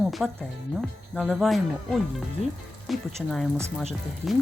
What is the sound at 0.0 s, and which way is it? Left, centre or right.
Music, centre.